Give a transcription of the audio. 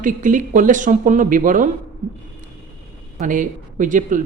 Click করলে সম্পূর্ণ বিবরণ, মানে ওই যে।